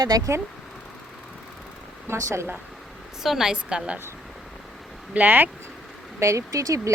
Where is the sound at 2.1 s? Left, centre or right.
Right.